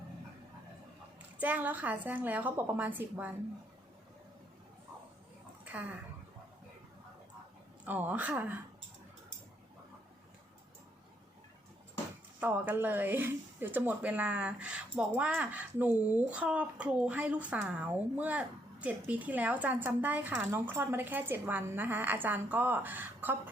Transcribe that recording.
แจ้งแล้วค่ะ แจ้งแล้วเขาบอกประมาณ10 วัน ค่ะ อ๋อค่ะ ต่อกันเลย เดี๋ยวจะหมดเวลา บอกว่าหนูครอบครูให้ลูกสาวเมื่อ7 ปีที่แล้วอาจารย์จำได้ค่ะ น้องคลอดมาได้แค่7 วันนะคะ อาจารย์ก็ครอบ